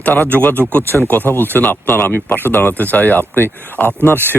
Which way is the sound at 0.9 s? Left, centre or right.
Right.